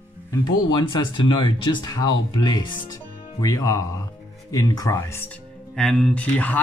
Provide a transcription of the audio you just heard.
And Paul wants us to know just how blessed we are in Christ. And he